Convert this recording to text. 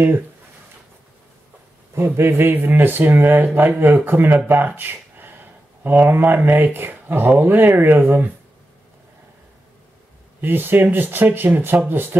To put a bit of evenness in there, like they'll come in a batch, or I might make a whole area of them. As you see, I'm just touching the top of the